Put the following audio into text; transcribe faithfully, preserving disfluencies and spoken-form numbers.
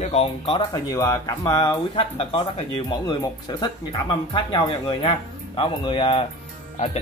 Chứ còn có rất là nhiều cảm quý khách là có rất là nhiều, mỗi người một sở thích cảm âm khác nhau nha mọi người nha. Đó mọi người à, à, chỉnh.